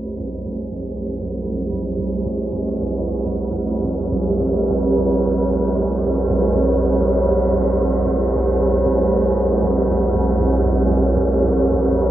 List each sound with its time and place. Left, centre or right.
4.5 s gong: centre